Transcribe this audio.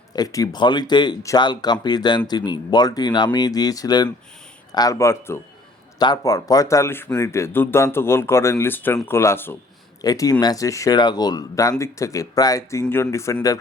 একটি ভলিতে জাল কাঁপিয়ে দেন তিনি। বলটি নামিয়ে দিয়েছিলেন অ্যালবার্তো। তারপর 45 মিনিটে দুর্দান্ত গোল করেন লিস্টন কোলাসো। এটি ম্যাচের সেরা গোল। ডান দিক থেকে প্রায় তিনজন ডিফেন্ডার।